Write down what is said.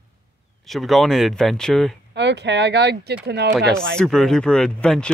Should we go on an adventure? Okay, I gotta get to know if I Like a super like you. duper adventure.